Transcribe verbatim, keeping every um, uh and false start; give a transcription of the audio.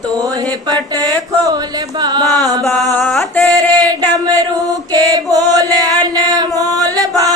तोहे पट खोल बाबा। तेरे डमरू के बोल अनमोल।